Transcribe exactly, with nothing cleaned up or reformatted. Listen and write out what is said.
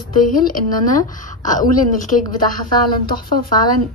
تستاهل ان أنا أقول ان الكيك بتاعها فعلا تحفة وفعلا.